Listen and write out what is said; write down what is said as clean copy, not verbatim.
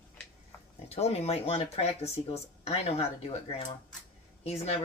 I told him he might want to practice. He goes, I know how to do it, Grandma. He's never